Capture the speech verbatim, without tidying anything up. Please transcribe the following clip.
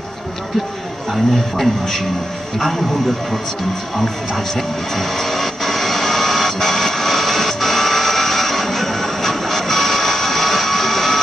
Eine Maschine hundert Prozent auf Reise.